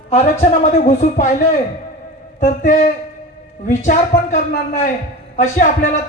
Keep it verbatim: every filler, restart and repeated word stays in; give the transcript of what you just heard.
आरक्षणामध्ये घुसून पाहिले तर ते विचार पण करणार नाही, अशी आपल्याला.